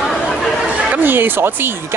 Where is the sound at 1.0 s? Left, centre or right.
Right.